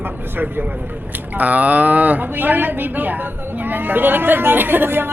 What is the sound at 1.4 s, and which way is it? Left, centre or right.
Speech, right.